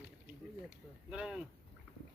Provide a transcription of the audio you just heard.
ধরেন।